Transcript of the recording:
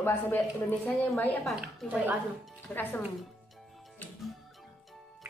Bahasa Indonesia yang baik apa? Sayur asem. Sayur asem.